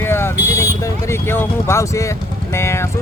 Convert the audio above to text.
Visiting બધું કરી, કેવો શું ભાવ છે ને શું.